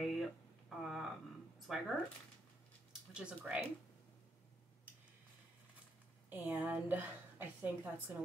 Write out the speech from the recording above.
Zweigart, which is a gray. And I think that's gonna